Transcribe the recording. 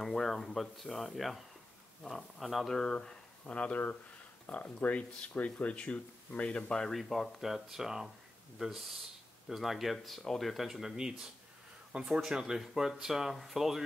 Wear them. But yeah, another great, great, great shoe made by Reebok that this does not get all the attention it needs, unfortunately. But for those of you